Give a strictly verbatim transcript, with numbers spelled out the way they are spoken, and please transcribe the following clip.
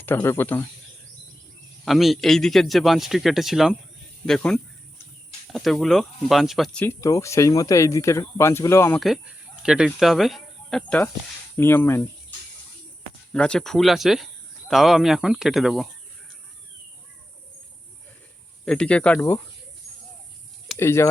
হবে প্রথমে। আমি এই দিকের যে বাঞ্চটি কেটেছিলাম, দেখুন এতগুলো বাঞ্চ পাচ্ছি, তো সেই মতো এই দিকের বাঞ্চগুলো আমাকে কেটে দিতে হবে একটা নিয়ম মেনে। গাছে ফুল আছে, তাও আমি এখন কেটে দেবো। এটিকে কাটবো এই জায়গা।